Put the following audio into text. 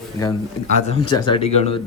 आज आमच्यासाठी गणू.